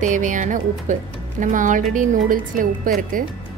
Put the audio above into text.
தேவையான உப்பு. நம்ம ஆல்ரெடி நூடுல்ஸில் உப்பு இருக்குது.